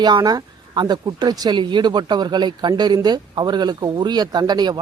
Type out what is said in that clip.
அந்த குற்றச்செயலில் ஈடுபட்டவர்களை கண்டறிந்து அவர்களுக்கு உரிய தண்டனையை.